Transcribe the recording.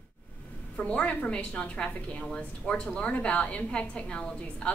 For more information on Traffic Analyst or to learn about Impact Technologies'